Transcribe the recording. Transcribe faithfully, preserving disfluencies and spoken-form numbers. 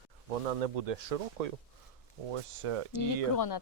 Вона не буде широкою. Ось, е, і Її крона.